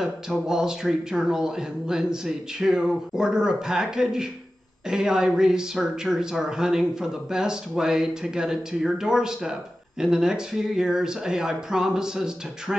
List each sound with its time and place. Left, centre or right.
0.0 s speech: centre